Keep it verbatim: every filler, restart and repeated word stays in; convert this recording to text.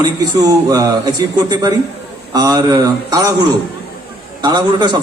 অনেক কিছু অ্যাচিভ করতে পারি। আর আহ, তাড়াহুড়ো তাড়াহুড়োটা সব।